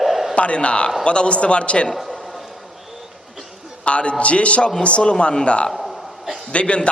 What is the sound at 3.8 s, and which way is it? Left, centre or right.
A man's voice, left.